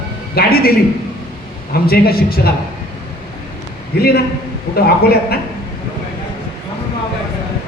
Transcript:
गाडी दिली आमच्या एका शिक्षकाला दिली ना, कुठं अकोल्यात ना.